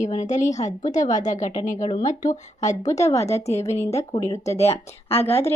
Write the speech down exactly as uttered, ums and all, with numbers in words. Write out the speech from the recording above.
ಜೀವನದಲ್ಲಿ ಅದ್ಭುತವಾದ ಘಟನೆಗಳು ಮತ್ತು ಅದ್ಭುತವಾದ ತಿರುವಿನಿಂದ ಕೂಡಿರುತ್ತದೆ. ಹಾಗಾದರೆ.